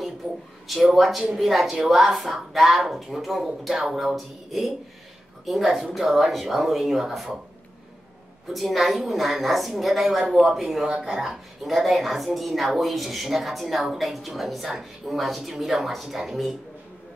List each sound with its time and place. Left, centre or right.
0.2 s speech: right
0.7 s speech: centre
8.5 s speech: centre